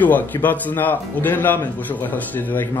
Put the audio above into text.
今日は奇抜なおでんラーメンご紹介させていただきま